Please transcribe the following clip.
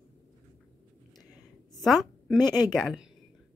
Ça m'est égal.